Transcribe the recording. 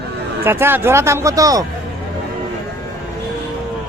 চাচা, জোড়া দাম কত?